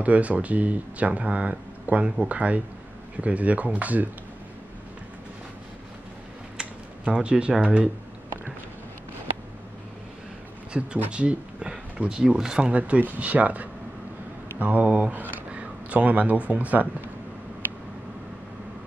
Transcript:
对手机讲它关或开，就可以直接控制。然后接下来是主机，主机我是放在最底下的，然后装了蛮多风扇的。